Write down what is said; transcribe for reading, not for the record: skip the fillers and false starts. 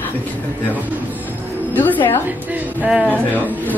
돼요? 누구세요? 누구세요?